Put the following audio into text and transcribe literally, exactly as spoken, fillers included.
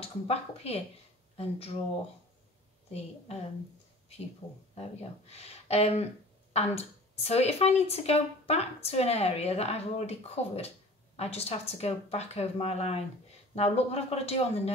To come back up here and draw the um, pupil. There we go. Um, and so if I need to go back to an area that I've already covered, I just have to go back over my line. Now look what I've got to do on the